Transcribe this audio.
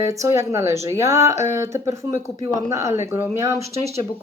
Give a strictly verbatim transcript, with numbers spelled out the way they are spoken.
Co jak należy. Ja te perfumy kupiłam na Allegro. Miałam szczęście, bo